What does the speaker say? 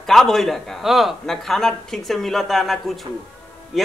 का भइल है का? हाँ। ना खाना ठीक से मिलता ना कुछ। ये।